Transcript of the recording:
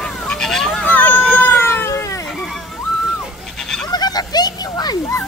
Oh my god, the baby ones!